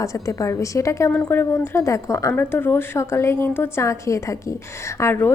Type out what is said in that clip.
বাঁচাতে পারবে। সেটা কেমন করে বন্ধুরা দেখো, আমরা তো রোজ সকালে কিন্তু চা খেয়ে থাকি, আর রোজ